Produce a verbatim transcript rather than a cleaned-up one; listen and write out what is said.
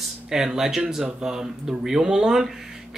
And legends of um, the real Mulan.